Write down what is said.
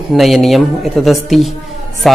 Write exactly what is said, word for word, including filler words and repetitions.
नयनीयम् एतदस्ति।